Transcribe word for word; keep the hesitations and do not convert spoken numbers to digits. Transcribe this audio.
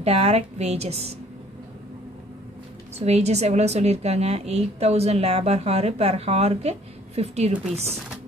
Direct wages. So wages எவ்வளோ சொல்லியிருக்காங்க? Eight thousand labour hour, per ஹாருக்கு fifty rupees.